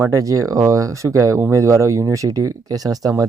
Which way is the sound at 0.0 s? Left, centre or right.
Right.